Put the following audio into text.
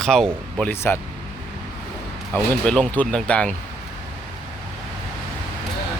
เข้าบริษัท เอาเงินไปลงทุนต่างๆ